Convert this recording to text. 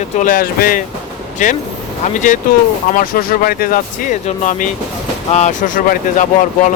চলে আসবে ট্রেন। আমি যেহেতু আমার শ্বশুর বাড়িতে যাচ্ছি, এজন্য আমি শ্বশুর বাড়িতে যাবো আর।